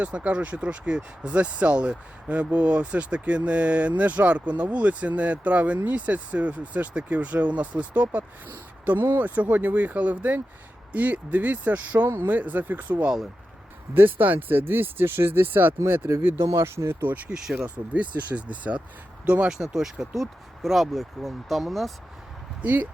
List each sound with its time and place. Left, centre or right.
0.0 s speech: right
12.0 s speech: right
12.4 s speech: right
16.1 s speech: right
16.4 s speech: right
17.0 s speech: right
17.3 s speech: centre
17.9 s speech: right
19.7 s speech: centre
22.6 s speech: right